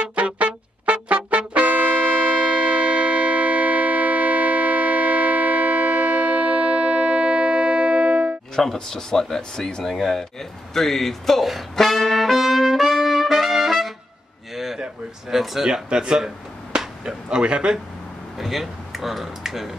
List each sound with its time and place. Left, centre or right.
0.0 s music: right
8.7 s speech: centre
11.7 s trumpet: centre
14.5 s a sound: centre
15.2 s speech: centre
15.7 s speech: right
16.7 s a sound: right
18.4 s speech: centre